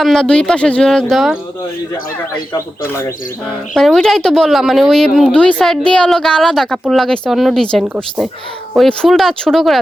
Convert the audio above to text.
না দুই পাশে জোড়া দেওয়া। এই যে হালকা এই কাপড়টা লাগাইছে এটা। মানে ওইটাই তো বললাম, মানে ওই দুই সাইড দিয়ে হলো আলাদা কাপড় লাগাইছে, অন্য ডিজাইন করছে, ওই ফুলটা ছোট করে।